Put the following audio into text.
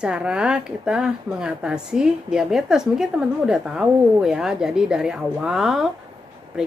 Cara kita mengatasi diabetes mungkin teman-teman udah tahu ya. Jadi dari awal.